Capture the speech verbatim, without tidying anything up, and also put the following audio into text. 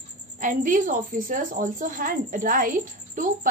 And these officers also had right to